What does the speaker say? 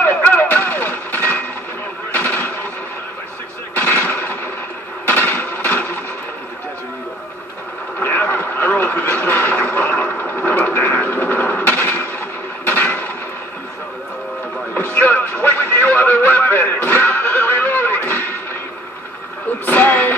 Go, go! Yeah, I rolled through this door like your mama. How about that? Just switch to your other weapon. Faster than reloading. Oops, sorry.